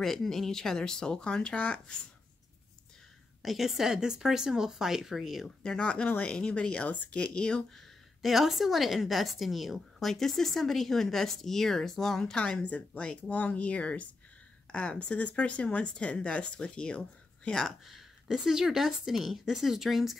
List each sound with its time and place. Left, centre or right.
0.0 s speech: centre
3.4 s a woman's voice: centre
5.6 s speech: centre
8.2 s a woman's voice: centre
17.5 s a woman's voice: centre